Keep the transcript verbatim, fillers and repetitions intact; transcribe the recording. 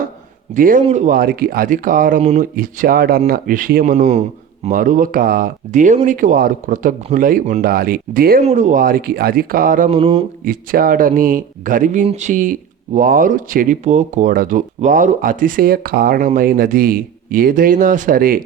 దేవుడు వారికి అధికారమును ఇచ్చాడన్న విషయమును మరువక దేవునికి వారు కృతజ్ఞులై ఉండాలి. దేవుడు వారికి అధికారమును ఇచ్చాడని గర్వించి వారు చెడిపోకూడదు. వారు అతిశయ కారణమైనది ఏదైనా సరే.